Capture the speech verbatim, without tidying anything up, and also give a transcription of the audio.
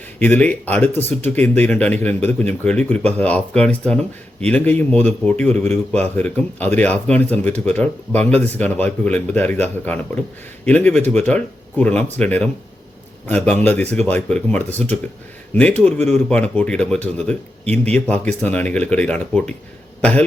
இதிலே அடுத்த சுற்றுக்கு எந்த இரண்டு அணிகள் என்பது கொஞ்சம் கேள்வி. குறிப்பாக ஆப்கானிஸ்தானும் இலங்கையும் மோதும் போட்டி ஒரு விறுவிறுப்பாக இருக்கும். அதிலே ஆப்கானிஸ்தான் வெற்றி பெற்றால் பங்களாதேஷுக்கான வாய்ப்புகள் என்பது அரிதாக காணப்படும். இலங்கை வெற்றி பெற்றால் கூறலாம், சில நேரம் அஹ், பங்களாதேஷுக்கு வாய்ப்பு இருக்கும் அடுத்த சுற்றுக்கு. நேற்று ஒரு விறுவிறுப்பான போட்டி இடம்பெற்றிருந்தது. இந்திய பாகிஸ்தான் அணிகளுக்கு இடையிலான போட்டி. பஹல்.